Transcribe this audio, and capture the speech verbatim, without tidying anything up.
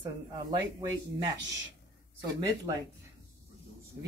It's a, a lightweight mesh, so mid-length.